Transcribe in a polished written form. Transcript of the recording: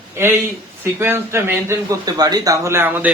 এই সিকোয়েন্সটা মেনটেন করতে পারি, তাহলে আমাদের।